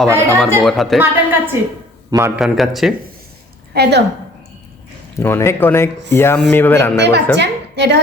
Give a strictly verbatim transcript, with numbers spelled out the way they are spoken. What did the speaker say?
আবার আমার বউয়ের হাতে মাটন খাচ্ছি। মাটন খাচ্ছি। এই তো। অনেক অনেক ইয়াম্মি ভাবে রান্না করছে। এটা।